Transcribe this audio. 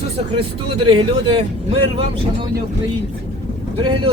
Ісусу Христу, дорогі люди, мир вам, шановні українці. Дорогі люди,